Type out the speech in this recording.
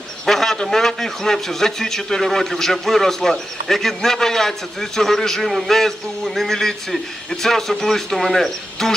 Багато молодих хлопців за ці 4 роки вже виросло, які не бояться цього режиму, не СБУ, не міліції. І це особисто мене дуже.